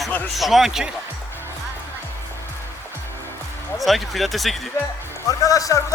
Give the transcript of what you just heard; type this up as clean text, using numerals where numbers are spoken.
Şu anki sanki pilatese gidiyor. Arkadaşlar bu